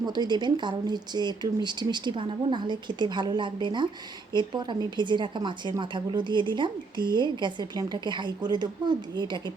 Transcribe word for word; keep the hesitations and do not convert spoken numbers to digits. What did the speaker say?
মতোই দেবেন, কারণ হচ্ছে একটু মিষ্টি মিষ্টি বানাবো, নাহলে খেতে ভালো লাগবে না। এরপর আমি ভেজে রাখা মাছের মাথাগুলো দিয়ে দিলাম। দিয়ে গ্যাসের ফ্লেমটাকে হাই করে দেবো, দিয়ে এটাকে।